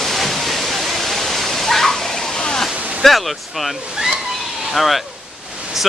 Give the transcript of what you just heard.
That looks fun. All right.